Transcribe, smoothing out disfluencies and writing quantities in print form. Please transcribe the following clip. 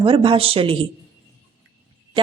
भाष्य लिही.